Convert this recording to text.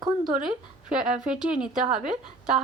ধরে ফেটিয়ে নিতে হবে।